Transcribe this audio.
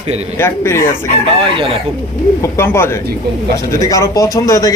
এক পেয়ারই আছে কিন্তু। পাওয়াই যায় না, খুব খুব কম পাওয়া যায়। জি, খুব আচ্ছা, যদি কারো পছন্দ হয়ে থাকে।